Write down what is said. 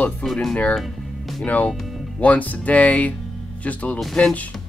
Food in there, you know, once a day, just a little pinch.